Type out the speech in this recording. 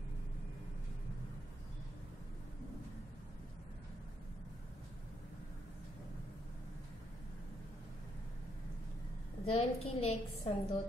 Girl की legs हम दो।